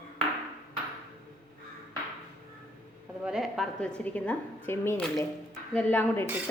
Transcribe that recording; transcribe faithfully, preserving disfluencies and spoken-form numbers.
അതുപോലെ വറുത്ത് വെച്ചിരിക്കുന്ന ചെമ്മീനില്ലേ, ഇതെല്ലാം കൂടി ഇട്ടിട്ട്.